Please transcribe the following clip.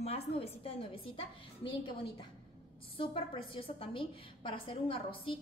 Más nuevecita de nuevecita. Miren qué bonita. Súper preciosa también para hacer un arrocito.